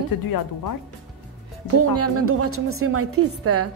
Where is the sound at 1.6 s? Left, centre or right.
Right.